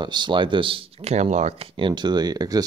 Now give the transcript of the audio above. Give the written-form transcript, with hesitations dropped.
Slide this Camlock into the